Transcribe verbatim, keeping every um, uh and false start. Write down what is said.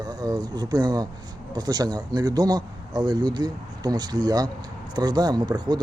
Зупинено постачання, невідомо, але люди, в тому числі я, страждаємо, ми приходимо.